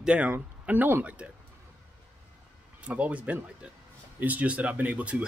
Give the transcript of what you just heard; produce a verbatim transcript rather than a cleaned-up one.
Down, I know I'm like that. I've always been like that. It's just that I've been able to